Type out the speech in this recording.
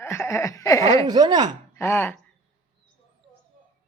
સારું છે ને? હા.